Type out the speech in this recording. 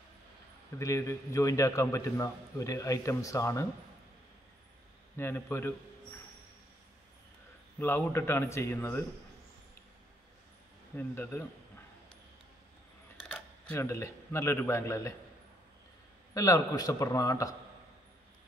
ഇതിലൊരു ജോയിന്റ് ആക്കാൻ പറ്റുന്ന ഒരു ഐറ്റംസാണ്. ഞാനിപ്പോൾ ഒരു ഗ്ലൗ ഇട്ടിട്ടാണ് ചെയ്യുന്നത്. ഇതിന്റെത് ഇത് കണ്ടില്ലേ, നല്ലൊരു ബാങ്കിളല്ലേ, എല്ലാവർക്കും ഇഷ്ടപ്പെടണം കേട്ടോ.